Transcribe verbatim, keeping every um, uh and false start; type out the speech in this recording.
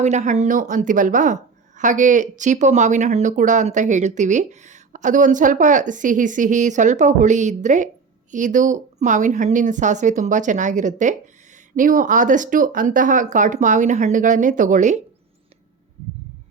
ಮಾವಿನ ಹಣ್ಣು ಅಂತೀವಲ್ವಾ, ಹಾಗೆ ಚೀಪೋ ಮಾವಿನ ಹಣ್ಣು ಕೂಡ ಅಂತ ಹೇಳ್ತೀವಿ. ಅದು ಒಂದು ಸ್ವಲ್ಪ ಸಿಹಿ ಸಿಹಿ, ಸ್ವಲ್ಪ ಹುಳಿ ಇದ್ದರೆ ಇದು ಮಾವಿನ ಹಣ್ಣಿನ ಸಾಸಿವೆ ತುಂಬ ಚೆನ್ನಾಗಿರುತ್ತೆ. ನೀವು ಆದಷ್ಟು ಅಂತಹ ಕಾಟು ಮಾವಿನ ಹಣ್ಣುಗಳನ್ನೇ ತಗೊಳ್ಳಿ.